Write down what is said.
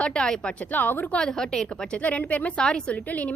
Hurt ஆகி பட்சத்தில், அவருக்கும் அது ஹர்ட் ஆயிருக்க பட்சத்தில் ரெண்டு பேருமே சாரி சொல்லிட்டு இனிமேல்.